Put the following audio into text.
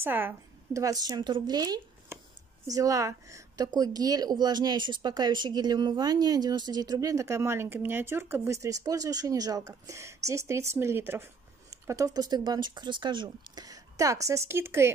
20 с чем-то рублей. Взяла такой гель, увлажняющий, успокаивающий гель для умывания, 99 рублей, такая маленькая миниатюрка, быстро используешь и не жалко. Здесь 30 миллилитров. Потом в пустых баночках расскажу. Так, со скидкой.